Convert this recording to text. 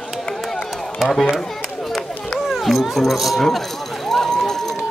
Fabian. Jú, so nú.